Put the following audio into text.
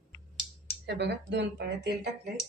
हे बघा, 2 पळ्या तेल टाकलंय.